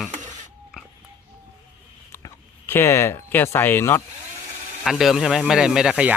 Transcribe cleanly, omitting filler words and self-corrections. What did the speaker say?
แค่ใส่น็อต อันเดิมใช่ไหมไม่ได้ขยาย